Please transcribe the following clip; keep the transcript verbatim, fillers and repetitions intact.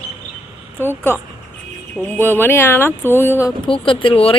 தூக்கம் ஒம்பது மணி ஆனால் தூங்க தூக்கத்தில் உறங்கி.